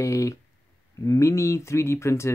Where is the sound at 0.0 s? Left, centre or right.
Left.